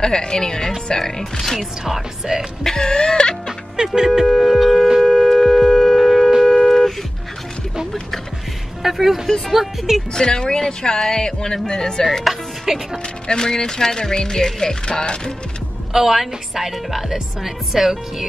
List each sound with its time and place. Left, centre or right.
0.0 s speech: centre
1.4 s speech: centre
1.9 s a woman's voice: centre
2.6 s throat clearing: centre
3.7 s a woman's voice: centre
4.8 s music: centre
8.8 s a woman's voice: centre
10.1 s throat clearing: centre
10.6 s speech: centre
12.3 s a woman's voice: centre
13.3 s speech: centre
15.9 s a woman's voice: centre